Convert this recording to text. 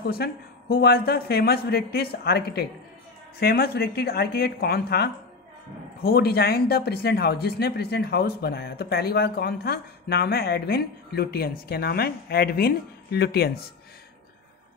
Question, who was the famous British architect? Famous British architect कौन था? Who design the President House, जिसने president house बनाया। तो पहली बार कौन था? नाम है एडविन लुटियंस। क्या नाम है? Edwin Lutyens.